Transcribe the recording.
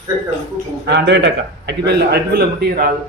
అంటబెట్టక్క, అగ్గిపిల్ల ముట్టి రాదు.